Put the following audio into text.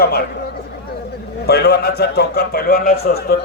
मार. पैलवानाचा ठोका पैलवानाला सोसतो.